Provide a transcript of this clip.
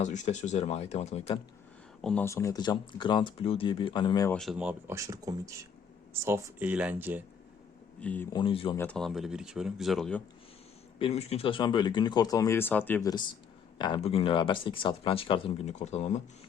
Az 3 test çözerim AYT matematikten. Ondan sonra yatacağım. Grand Blue diye bir animeye başladım abi. Aşırı komik. Saf eğlence. Onu izliyorum yatmadan böyle bir iki bölüm. Güzel oluyor. Benim 3 gün çalışmam böyle. Günlük ortalama 7 saat diyebiliriz. Yani bugünle beraber 8 saat falan çıkartırım günlük ortalamamı.